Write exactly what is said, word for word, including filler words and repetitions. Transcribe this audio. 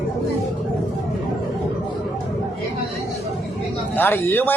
ఆడ ఏమై.